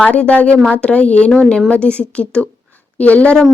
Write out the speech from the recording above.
ಫಾರಿದಾಗೆ ಮಾತ್ರ ಏನೋ ನೆಮ್ಮದಿ ಸಿಕ್ಕಿತ್ತು. ಎಲ್ಲರ.